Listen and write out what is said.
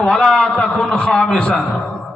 ওয়ালা তাকুন খামিসান।